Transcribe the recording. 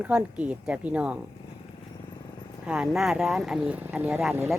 คอนกรีตจ้ะพี่น้อง ผ่านหน้าร้านอันนี้ร้านนี้แล้ว